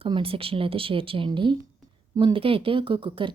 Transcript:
Comment సెక్షన్లో అయితే share చేయండి. ముందుగా అయితే ఒక కుక్కర్.